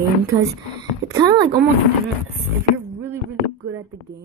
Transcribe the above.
Because it's kind of like almost endless. If you're really, really good at the game.